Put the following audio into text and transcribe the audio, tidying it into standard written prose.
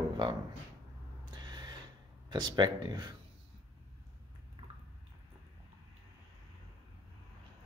Of perspective.